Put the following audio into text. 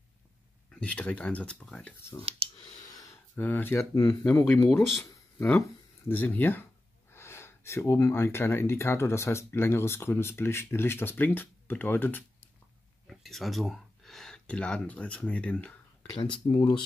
Nicht direkt einsatzbereit. So. Die hat einen Memory-Modus. Ja, wir sehen hier. Ist hier oben ein kleiner Indikator, das heißt längeres grünes Licht, das blinkt, bedeutet, die ist also geladen. So, jetzt haben wir hier den kleinsten Modus.